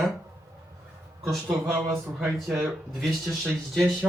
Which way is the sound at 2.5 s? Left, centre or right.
Centre.